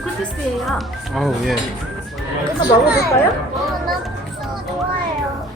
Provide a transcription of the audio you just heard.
쿨피스예요. 아우, 예. 그래서 먹어볼까요? 나 복숭아 좋아해요.